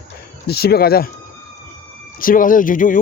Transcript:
이제 집에 가자. 집에 가서.